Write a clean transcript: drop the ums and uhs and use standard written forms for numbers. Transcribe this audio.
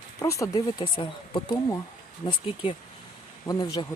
Просто дивитеся по тому, наскільки вони вже готові.